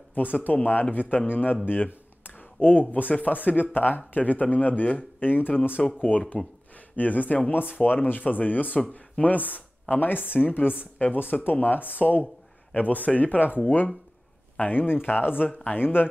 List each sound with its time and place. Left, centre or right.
0.1 s speech: left
5.9 s speech: left
10.8 s speech: left
11.1 s speech: left
14.6 s speech: left
15.4 s speech: left
15.8 s speech: left